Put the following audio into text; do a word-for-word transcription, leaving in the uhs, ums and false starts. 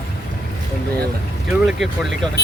ಒಂದು ತಿಳುವಳಿಕೆ ಕೊಡಲಿಕ್ಕೆ ಒಂದು.